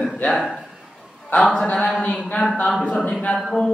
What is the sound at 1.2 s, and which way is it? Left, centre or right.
Speech, left.